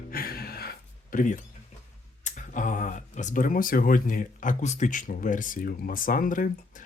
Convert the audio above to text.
Привіт! Розберемо сьогодні акустичну версію Масандри.